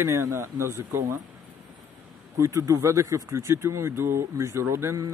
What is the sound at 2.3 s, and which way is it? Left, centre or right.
Speech, right.